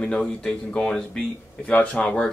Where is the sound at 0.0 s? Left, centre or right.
Centre.